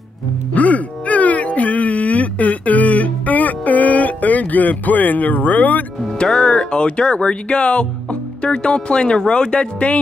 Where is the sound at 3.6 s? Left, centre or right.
Left.